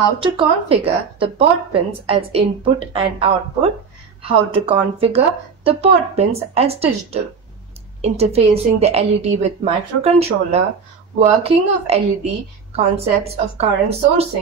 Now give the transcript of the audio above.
How to configure the podpins as input and output, how to configure the podpins as digital, interfacing the LED with microcontroller, working of LED, concepts of current sourcing.